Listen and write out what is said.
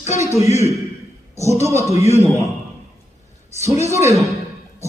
っかりという言葉というのは、それぞれの。